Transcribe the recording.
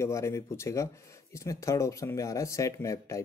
के बारे में पूछेगा। इसमें थर्ड ऑप्शन में आ रहा है set map type.